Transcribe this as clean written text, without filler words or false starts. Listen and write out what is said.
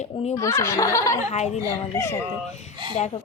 উনিও বসে পড়লো আর হাই দিল আমাদের সাথে। দেখো।